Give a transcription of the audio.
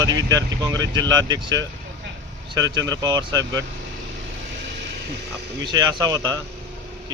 विद्यार्थी काँग्रेस जिल्हा अध्यक्ष शरदचंद्र पवार साहेब गट. विषय असा होता.